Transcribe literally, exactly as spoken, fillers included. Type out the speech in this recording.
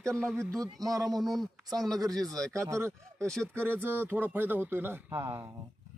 त्यांना विद्युत मारा म्हणून सांगणं गरजेचं आहे, का तर शेतकऱ्याचं थोडा फायदा होतोय ना. हा.